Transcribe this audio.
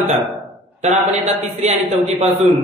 म्हणतात. तर आपण इयत्ता तिसरी आणि चौथी पासून.